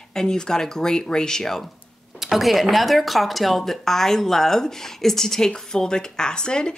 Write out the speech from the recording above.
and you've got a great ratio. Okay, another cocktail that I love is to take fulvic acid.